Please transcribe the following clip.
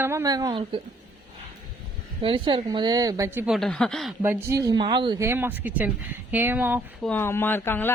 மேகம் இருக்குது. வெளிச்சம் இருக்கும்போதே பஜ்ஜி போடுறான். பஜ்ஜி மாவு ஹேமாஸ் கிச்சன், ஹேமா அம்மா இருக்காங்களா,